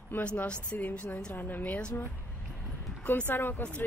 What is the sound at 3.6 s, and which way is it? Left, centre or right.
Speech, left.